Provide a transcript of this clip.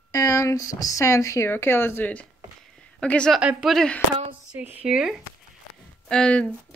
And sand here. Okay, let's do it. Okay, so I put a house here.